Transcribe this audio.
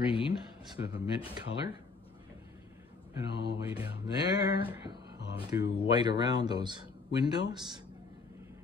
Green, sort of a mint color. And all the way down there. I'll do white around those windows.